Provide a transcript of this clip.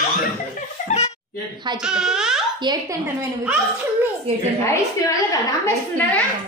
Hi చెప్పు. ఏటి తింటాను నువ్వు? Ice cream.